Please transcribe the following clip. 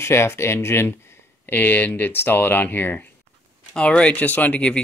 Shaft engine and install it on here. Alright, just wanted to give you